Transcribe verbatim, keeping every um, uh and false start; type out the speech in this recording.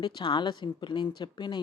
చాలా సింపుల్. నేను చెప్పిన.